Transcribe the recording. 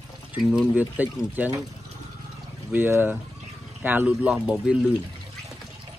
ចំនួនវាតិចអញ្ចឹងវាការលូតលាស់របស់វាលឿន។